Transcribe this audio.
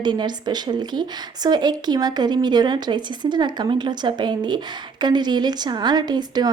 Dinner స్పెషల్కి. So egg keema curry మీరు ఎవరైనా try చేస్తుంటే నాకు కమెంట్లో చెప్పేయండి. కానీ రియల్లీ చాలా టేస్ట్గా.